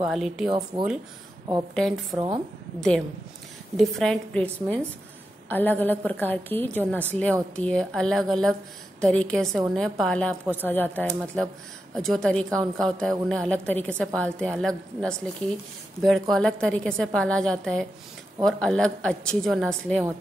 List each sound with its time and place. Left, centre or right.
0.1 s a woman's voice: centre
0.5 s speech: centre
1.8 s a woman's voice: centre
2.1 s speech: right
3.7 s a woman's voice: centre